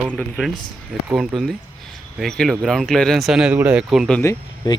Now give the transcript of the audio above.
ఉంటుంది ఫ్రెండ్స్, ఎక్కువ ఉంటుంది. Vehicle ground clearance అనేది కూడా ఎక్కువ ఉంటుంది.